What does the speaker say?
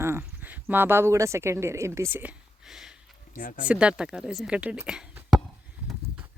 మా బాబు కూడా second year MPC, Siddhartha college, Venkatareddy.